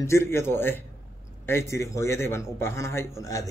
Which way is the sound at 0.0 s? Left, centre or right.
Centre.